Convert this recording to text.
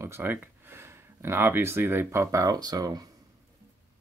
Looks like. And obviously they pup out, so.